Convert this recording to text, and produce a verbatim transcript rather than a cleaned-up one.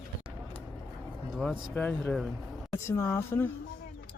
двадцять п'ять гривень. Ціна афини?